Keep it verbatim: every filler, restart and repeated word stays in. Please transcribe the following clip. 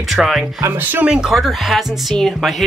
Trying. I'm assuming Carter hasn't seen my hidden